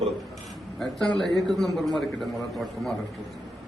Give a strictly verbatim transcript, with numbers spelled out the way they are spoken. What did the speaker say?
नाही, चांगलं आहे. एकच नंबर मार्केट आहे मला तर वाटतं महाराष्ट्रात.